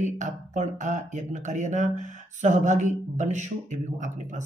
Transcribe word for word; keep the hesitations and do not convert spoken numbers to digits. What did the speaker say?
આપ પણ આ યજ્ઞ કાર્યના સહભાગી બનશો એવી હું આપની પાસે.